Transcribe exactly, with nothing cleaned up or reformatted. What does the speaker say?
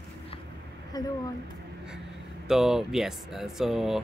Hello all. তো yes, so.